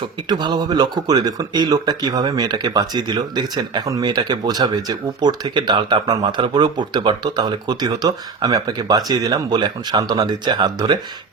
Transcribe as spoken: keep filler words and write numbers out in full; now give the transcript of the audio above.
একটু ভালোভাবে লক্ষ্য করে দেখুন এই লোকটা কিভাবে মেয়েটাকে বাঁচিয়ে দিল। দেখেছেন, এখন মেয়েটাকে বোঝাবে যে উপর থেকে ডালটা আপনার মাথার উপরেও পড়তে পারতো, তাহলে ক্ষতি হতো, আমি আপনাকে বাঁচিয়ে দিলাম বলে এখন সান্ত্বনা দিচ্ছে হাত ধরে।